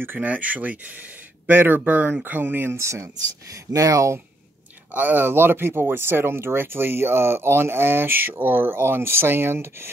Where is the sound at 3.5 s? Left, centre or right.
Right.